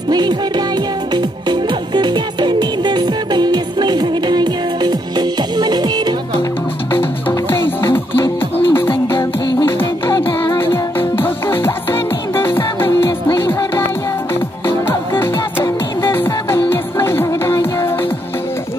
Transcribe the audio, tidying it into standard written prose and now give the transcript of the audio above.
हरायो, भोक प्यास निद सबै यसमै हरायो। तन मन मेरो फेसबुकले तिमीसँग भेट गरायो, भोक प्यास निद सबै यसमै हरायो, भोक प्यास निद सबै यसमै हरायो।